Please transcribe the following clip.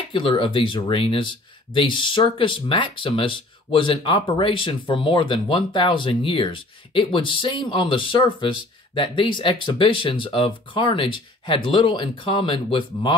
Of these arenas, the Circus Maximus was in operation for more than 1,000 years. It would seem on the surface that these exhibitions of carnage had little in common with